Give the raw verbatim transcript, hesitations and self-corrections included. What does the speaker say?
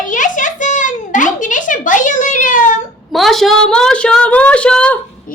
Yaşasın. Ben güneşe bayılırım. Maşa, Maşa, Maşa.